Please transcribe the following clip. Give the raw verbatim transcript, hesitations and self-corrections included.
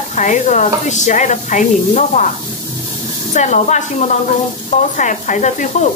排一个最喜爱的排名的话，在老爸心目当中，包菜排在最后。